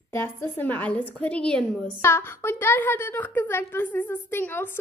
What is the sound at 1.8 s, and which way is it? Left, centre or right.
A woman's voice, left.